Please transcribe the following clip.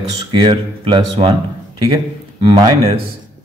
X square plus 1, ठीक है, minus.